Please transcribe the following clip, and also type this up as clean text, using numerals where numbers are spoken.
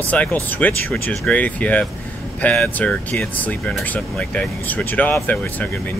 Cycle switch, which is great if you have pets or kids sleeping or something like that. You can switch it off. That way it's not going to be